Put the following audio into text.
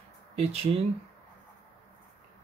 Est une.